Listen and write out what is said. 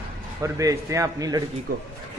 और भेजते हैं अपनी लड़की को।